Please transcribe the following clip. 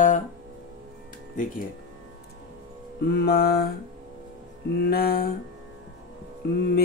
देखिए, म न।